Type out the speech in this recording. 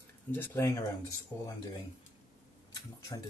I'm just playing around, that's all I'm doing. I'm not trying to